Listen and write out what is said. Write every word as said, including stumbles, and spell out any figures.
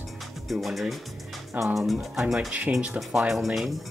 if you're wondering. Um, I might change the file name.